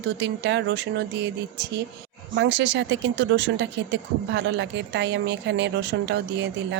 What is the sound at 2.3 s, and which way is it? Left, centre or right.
Speech, right.